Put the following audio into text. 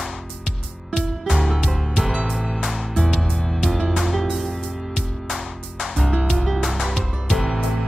(no speech)